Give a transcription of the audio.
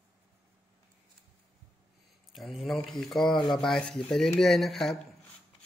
ตอนนี้น้องพีก็ระบายสีไปเรื่อยๆนะครับ